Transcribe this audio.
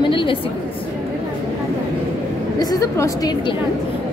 Seminal vesicles. This is the prostate gland.